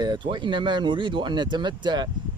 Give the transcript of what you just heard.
وإنما نريد أن نتمتع.